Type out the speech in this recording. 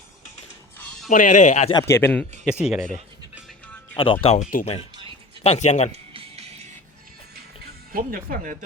บ่แน่เด้อาจจะอัปเกรดเป็น SC ก็ได้เด้ เอาดอกเก่าตู้ใหม่ ฟังเสียงก่อน ผมอยากฟังเลย